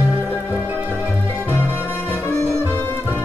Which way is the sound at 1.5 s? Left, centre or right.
Left.